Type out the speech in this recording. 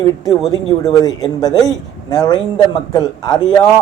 விட்டு ஒதுங்கி விடுவது என்பதை நிறைந்த மக்கள் அறியா.